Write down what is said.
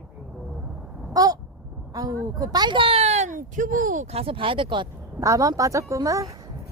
어? 아우, 그 빨간 튜브 가서 봐야 될 것 같아. 나만 빠졌구만.